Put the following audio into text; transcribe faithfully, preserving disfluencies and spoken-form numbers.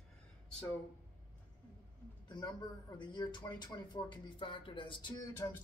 So the number or the year twenty twenty-four can be factored as two times